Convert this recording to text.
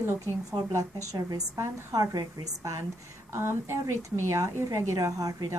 Looking for blood pressure response, heart rate response, arrhythmia, irregular heart rhythm.